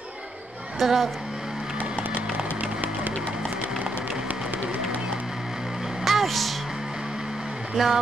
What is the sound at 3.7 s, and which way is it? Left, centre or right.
Music, right.